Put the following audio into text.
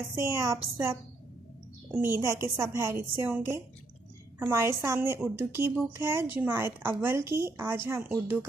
कैसे हैं आप सब? उम्मीद है कि सब खैरियत से होंगे। हमारे सामने उर्दू की बुक है जमात अव्वल की। आज हम उर्दू का।